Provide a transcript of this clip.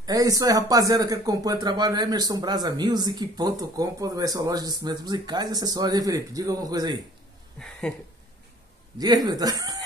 É isso aí, rapaziada que acompanha o trabalho, emersonbrasamusic.com.br, sua loja de instrumentos musicais e acessórios, hein, Felipe? Diga alguma coisa aí. Diga aí, Felipe.